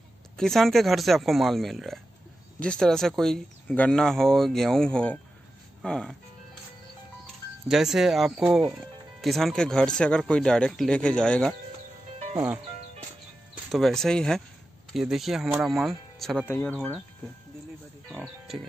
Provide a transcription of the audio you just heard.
किसान के घर से आपको माल मिल रहा है। जिस तरह से कोई गन्ना हो, गेहूं हो, हाँ, जैसे आपको किसान के घर से अगर कोई डायरेक्ट लेके जाएगा, हाँ, तो वैसे ही है। ये देखिए हमारा माल सारा तैयार हो रहा है। हाँ, ठीक है।